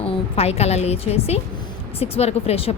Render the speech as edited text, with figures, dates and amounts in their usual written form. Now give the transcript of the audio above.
5కి అలా లేచేసి 6 వరకు ఫ్రెష్ అప్.